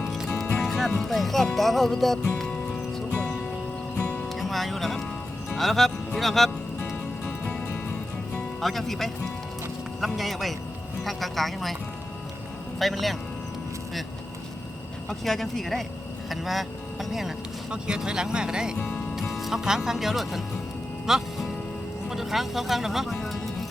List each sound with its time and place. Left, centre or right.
0.6 s music: centre
0.9 s speech: centre
2.3 s music: centre
4.4 s speech: centre
6.7 s music: left
7.9 s music: centre
8.6 s speech: centre
12.8 s speech: centre
15.2 s speech: centre
18.8 s speech: centre
19.3 s speech: centre
21.1 s music: centre
22.1 s speech: centre